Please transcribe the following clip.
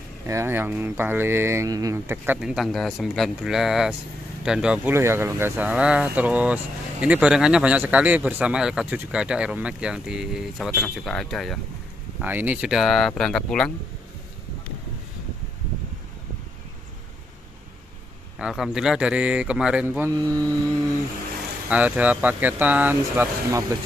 Ya, yang paling dekat ini tanggal 19 dan 20 ya kalau nggak salah. Terus ini barengannya banyak sekali, bersama LKJ juga ada, Aeromax yang di Jawa Tengah juga ada ya. Nah, ini sudah berangkat pulang. Alhamdulillah dari kemarin pun ada paketan 115.